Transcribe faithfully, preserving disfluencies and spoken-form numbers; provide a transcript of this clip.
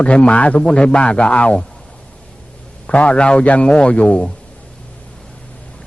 ติให้หมาสมมติให้บ้าก็เอา เพราะเรายังโง่อยู่